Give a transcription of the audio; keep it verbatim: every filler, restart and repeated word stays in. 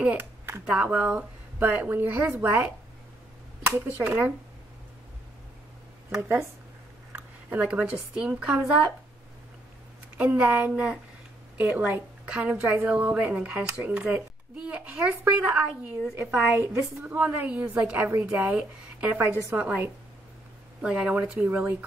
It that well, but when your hair's wet, you take the straightener like this, and like a bunch of steam comes up, and then it like kind of dries it a little bit and then kind of straightens it. The hairspray that I use, if I, this is the one that I use like every day, and if I just want like, like I don't want it to be really